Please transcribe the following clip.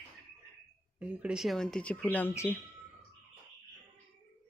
इकडे शेवंतीची फुलं आमची.